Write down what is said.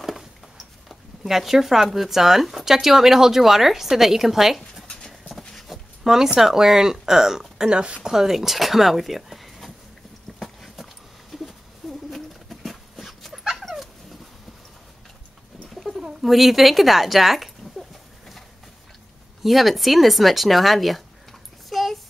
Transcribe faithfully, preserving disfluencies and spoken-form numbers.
You got your frog boots on. Jack, do you want me to hold your water so that you can play? Mommy's not wearing um, enough clothing to come out with you. What do you think of that, Jack? You haven't seen this much snow, have you? Sis.